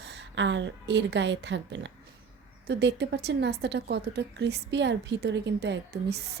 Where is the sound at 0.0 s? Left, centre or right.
Right.